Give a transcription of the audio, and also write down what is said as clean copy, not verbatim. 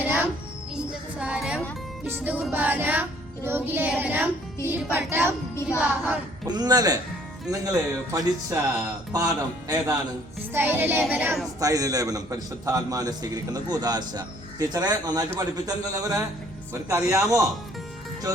വിശുദ്ധ വിശുദ്ധ കുർബാന, രോഗിലേപനം, തിരുപ്പട്ടം, വിവാഹം. ഇന്നലെ നിങ്ങൾ പഠിച്ച പാഠം ഏതാണ്? സ്ഥൈര്യലേപനം. സ്ഥൈര്യലേപനം, പരിശുദ്ധാത്മാവിനെ സ്വീകരിക്കുന്ന കൂദാശ. ടീച്ചറെ നന്നായിട്ട് പഠിപ്പിച്ചിട്ടുണ്ടല്ലോ അവരെ. അവർക്കറിയാമോ?